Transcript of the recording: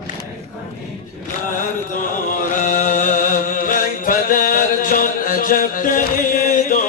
بردارم. من پدر جان عجب دلی.